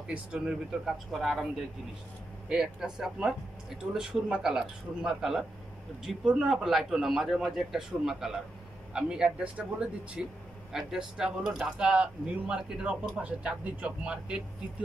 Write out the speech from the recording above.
স্টোনের ভিতর কাজ করা আরামদায়ক জিনিস। এই একটা আছে আপনার, এটা হলো সুরমা কালার, সুরমা কালার, ডিপও না আবার লাইটও না, মাঝে মাঝে একটা সুরমা কালার। আমি অ্যাড্রেসটা বলে দিচ্ছি। অ্যাড্রেসটা হলো ঢাকা নিউ মার্কেটের অপর পাশে চাঁদনি চক মার্কেট, তৃতীয়।